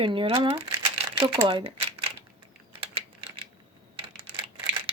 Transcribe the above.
Görünüyor ama çok kolaydı.